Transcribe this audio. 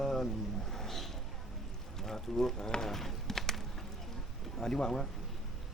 ญ สาธุ ดีว่าว่า